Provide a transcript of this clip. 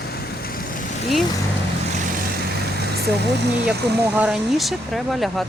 І сьогодні якомога раніше треба лягати.